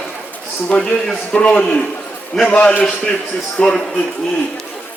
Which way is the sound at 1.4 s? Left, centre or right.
Left.